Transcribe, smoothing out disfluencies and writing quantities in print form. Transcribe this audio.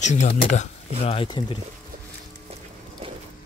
중요합니다. 이런 아이템들이.